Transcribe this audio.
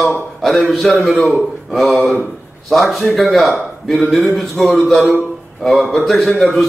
అనే విషయాన్ని మీరు సాక్షికంగా మీరు నిరూపించుకోగలుగుతారు. ప్రత్యక్షంగా చూసి.